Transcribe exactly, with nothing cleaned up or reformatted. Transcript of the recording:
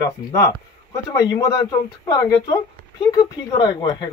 되었습니다. 그렇지만 이 모델은 좀 특별한 게 좀 핑크 피그라고 해.